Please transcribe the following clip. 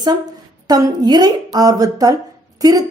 தம் இறை ஆர்வத்தால் திரு.